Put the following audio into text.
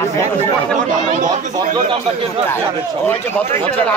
ভদ্রকান্দা কেন্দ্র।